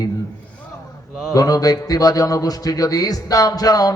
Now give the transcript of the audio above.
কোন ব্যক্তি বা জনগোষ্ঠী যদি ইসলাম ছাড়া।